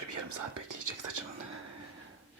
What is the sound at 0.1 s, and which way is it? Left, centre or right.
Whispering, right.